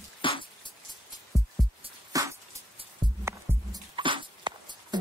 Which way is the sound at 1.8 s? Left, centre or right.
Centre.